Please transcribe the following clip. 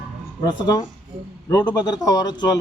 ప్రస్తుతం రోడ్డు భద్రతా వారోత్సవాలు.